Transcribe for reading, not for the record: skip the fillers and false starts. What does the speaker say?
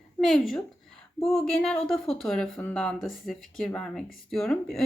mevcut. Bu genel oda fotoğrafından da size fikir vermek istiyorum.